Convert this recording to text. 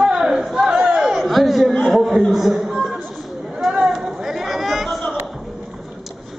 Deuxième reprise.